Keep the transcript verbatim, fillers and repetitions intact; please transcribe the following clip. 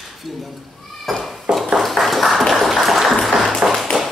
Vielen Dank.